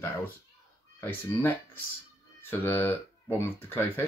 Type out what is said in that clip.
Place them next to the one with the clovehead.